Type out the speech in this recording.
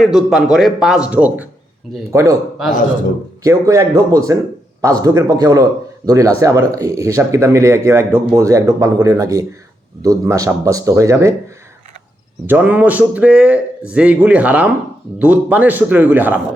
দুধ পান করে 5 ঢোক। কয় ঢোক? 5 ঢোক। কেউ কেউ এক ঢোক বলছেন, 5 ঢোকের পক্ষে হলো দলিল আছে। আবার হিসাব কিতাব মিলিয়ে কেউ এক ঢোক বলছে, এক ঢোক পালন করে নাকি দুধ মাস সাব্যস্ত হয়ে যাবে। জন্মসূত্রে যেইগুলি হারাম, দুধ পানের সূত্রে ওইগুলি হারাম হবে।